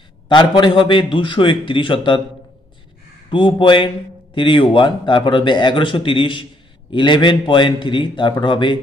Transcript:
তারপরে হবে 231 অর্থাৎ 2.31, তারপর হবে 1130 11.3, তারপর হবে।